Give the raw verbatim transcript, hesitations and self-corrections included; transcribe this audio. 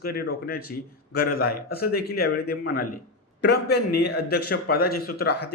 तस्करी रोखण्याची गरज आहे, असं देखील यावेळी ते म्हणाले. ट्रम्प यांनी अध्यक्षपदाचे सूत्र हाती.